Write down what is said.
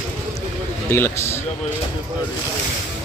Deluxe.